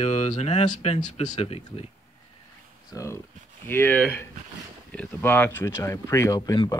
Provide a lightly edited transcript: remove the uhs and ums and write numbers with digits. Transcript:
And Aspen specifically. So here is the box, which I pre-opened, but